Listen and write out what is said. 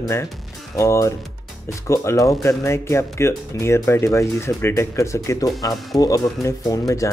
है और इसको अलाउ करना है कि आपके near by device ये सब डिटेक्ट कर सके। तो आपको अब अपने फ़ोन में जाना।